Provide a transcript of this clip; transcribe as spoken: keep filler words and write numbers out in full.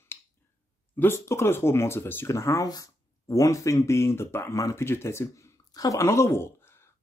Just look at this whole multiverse. You can have one thing being the Batman P G thirteen, have another world.